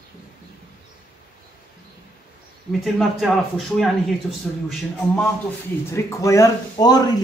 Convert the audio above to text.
مثل ما بتعرفوا شو يعني heat of solution؟ Amount of heat required or.